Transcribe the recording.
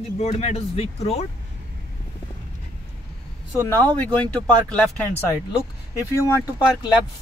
The Broadmeadows Wick Road. So now we're going to park left hand side. Look, if you want to park left